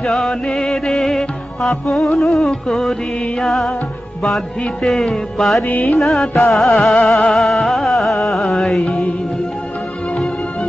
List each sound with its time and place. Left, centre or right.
0.0 s music: centre
4.8 s music: centre
5.7 s music: left
5.9 s music: centre